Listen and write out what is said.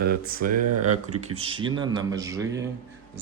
Це Крюківщина на межі.